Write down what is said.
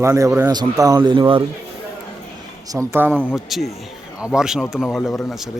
అలానే ఎవరైనా సంతానం లేనివారు, సంతానం వచ్చి అబార్షన్ అవుతున్న వాళ్ళు ఎవరైనా సరే.